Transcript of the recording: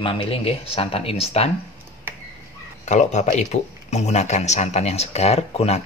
ml nggih, santan instan. Kalau Bapak Ibu menggunakan santan yang segar, gunakan.